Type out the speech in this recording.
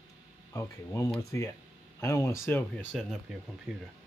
Okay, one more thing. I don't want to sit over here setting up your computer.